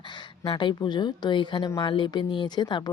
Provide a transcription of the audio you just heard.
নাটাই পুজো। তো এখানে মা লেপে নিয়েছে, তারপর।